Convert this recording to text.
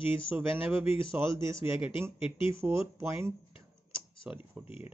So whenever we solve this, we are getting 84 point, sorry, 48.